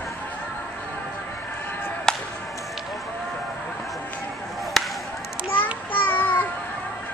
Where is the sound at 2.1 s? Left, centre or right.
Centre.